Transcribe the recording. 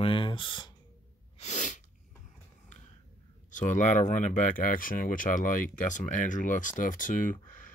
Wins. So a lot of running back action, which I like. Got some Andrew Luck stuff too.